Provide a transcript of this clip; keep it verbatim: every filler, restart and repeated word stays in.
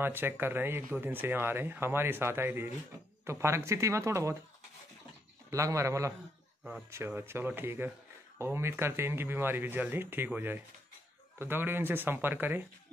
Check कर रहे हैं, एक दो दिन से यहाँ आ रहे हैं, हमारे साथ आए थे ये भी। तो फर्क सी थी थोड़ा बहुत लग मारा मतलब। अच्छा चलो ठीक है, और उम्मीद करते हैं इनकी बीमारी भी जल्दी ठीक हो जाए। तो दगड़ियों इनसे संपर्क करें।